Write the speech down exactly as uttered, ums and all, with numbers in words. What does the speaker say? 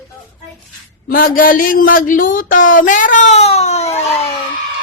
Magaling magluto. Meron!